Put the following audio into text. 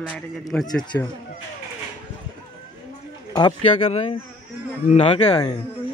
अच्छा अच्छा, आप क्या कर रहे हैं? नहा के आए हैं?